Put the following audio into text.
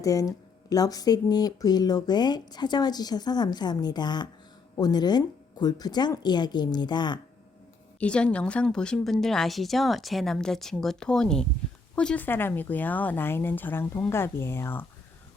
러브 시드니 브이로그에 찾아와 주셔서 감사합니다. 오늘은 골프장 이야기입니다. 이전 영상 보신 분들 아시죠? 제 남자친구 토니, 호주 사람이고요. 나이는 저랑 동갑이에요.